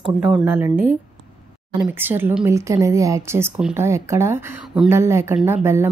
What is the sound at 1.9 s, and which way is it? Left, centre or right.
Speech, centre.